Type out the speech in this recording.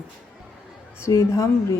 Sridham.